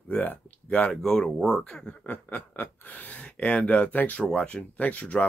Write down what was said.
Yeah, got to go to work. And thanks for watching. Thanks for dropping.